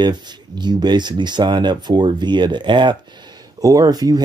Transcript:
If you basically sign up for it via the app, or if you